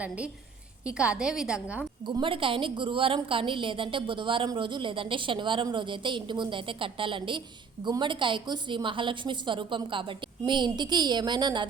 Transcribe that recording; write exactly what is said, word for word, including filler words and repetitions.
అండి. ఇక అదే విధంగా గుమ్మడికాయని గురువారం కానీ లేదంటే బుధవారం రోజు లేదంటే శనివారం రోజు అయితే ఇంటి ముందు అయితే కట్టాలండి. గుమ్మడికాయకు శ్రీ మహాలక్ష్మి స్వరూపం కాబట్టి మీ ఇంటికి ఏమైనా.